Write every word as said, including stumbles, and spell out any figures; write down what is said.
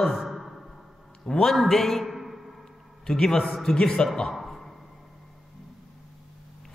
One day to give us, to give sadaqah.